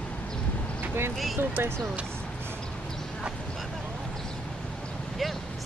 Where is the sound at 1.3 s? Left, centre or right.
Right.